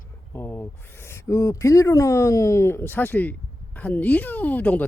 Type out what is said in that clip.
그 비닐로는 사실 한 2주 정도.